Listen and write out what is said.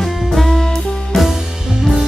(no speech)